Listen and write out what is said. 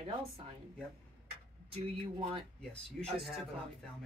Seidel sign. Yep. Do you want Yes, you should have an us to call you? ophthalmic.